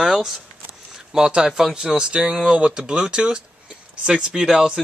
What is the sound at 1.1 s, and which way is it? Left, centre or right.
Speech, centre.